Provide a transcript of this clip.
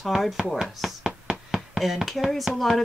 Hard for us and carries a lot of